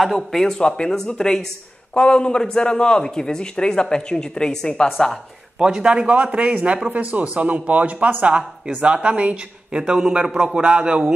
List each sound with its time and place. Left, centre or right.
0.0 s a man's voice: centre
5.6 s speech: centre